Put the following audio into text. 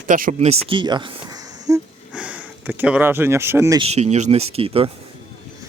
Те, щоб низький, а таке враження ще нижчий, ніж низький, то?